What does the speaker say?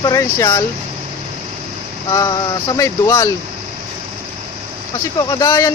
Differential sa may dual. Kasi po kagaya